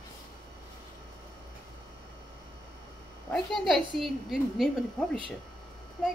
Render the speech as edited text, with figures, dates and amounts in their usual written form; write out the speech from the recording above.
Why can't I see the name of the publisher? My